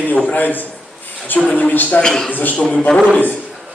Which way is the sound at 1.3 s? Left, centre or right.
Left.